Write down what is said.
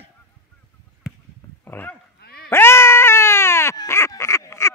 Olha lá. Ah!